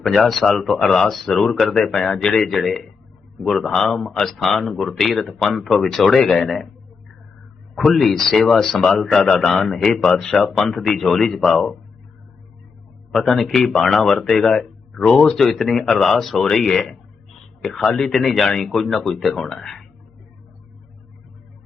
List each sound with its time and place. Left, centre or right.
0.0 s speech: centre
7.8 s speech: centre
10.2 s speech: centre
13.1 s speech: centre
17.9 s speech: centre